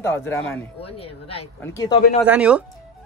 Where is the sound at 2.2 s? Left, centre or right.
Centre.